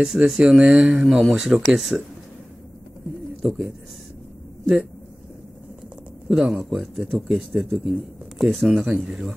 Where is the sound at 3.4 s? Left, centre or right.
Centre.